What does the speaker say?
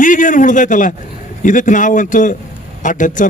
ಈಗೇನು ಉಳ್ದೈತಲ್ಲ, ಇದಕ್ಕೆ ನಾವಂತೂ ಅಡ್ಡ.